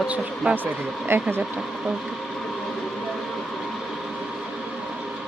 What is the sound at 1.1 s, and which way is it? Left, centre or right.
Speech, right.